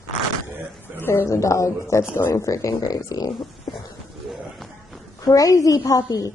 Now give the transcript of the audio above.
There's a dog that's going freaking crazy. Yeah. Crazy puppy.